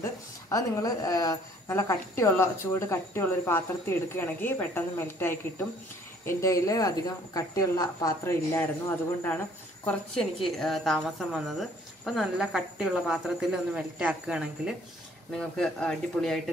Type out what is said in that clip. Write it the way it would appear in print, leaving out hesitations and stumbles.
അത് നിങ്ങൾ നല്ല കട്ടിയുള്ള ചൂട് കട്ടിയുള്ളൊരു പാത്രത്തിൽ എടുക്കുകയാണെങ്കിൽ പെട്ടെന്ന് മെൽറ്റായി കിട്ടും. എന്റെ കയ്യിൽ അധികം കട്ടിയുള്ള പാത്രം ഇല്ലായിരുന്നു, അതുകൊണ്ടാണ് കുറച്ച് എനിക്ക് താമസം വന്നത്. അപ്പം നല്ല കട്ടിയുള്ള പാത്രത്തിൽ ഒന്ന് മെൽറ്റാക്കുകയാണെങ്കിൽ നിങ്ങൾക്ക് അടിപൊളിയായിട്ട്.